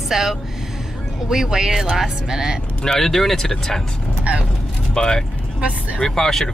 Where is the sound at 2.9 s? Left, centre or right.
Centre.